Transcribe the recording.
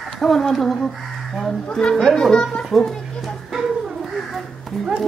Come on, one, two, hook, hook. One, two, hook, hook.